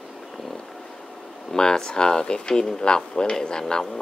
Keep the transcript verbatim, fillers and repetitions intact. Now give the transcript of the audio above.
Mà sờ cái phin lọc với lại giàn nóng.